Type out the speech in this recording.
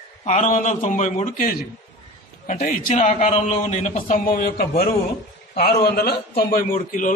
693 కేజీలు. అంటే ఇచ్చిన ఆకారంలో ఉన్న ఇనుప స్తంభం యొక్క బరువు 693 కిలోలు.